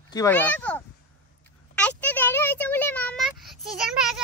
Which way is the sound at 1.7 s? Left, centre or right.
Centre.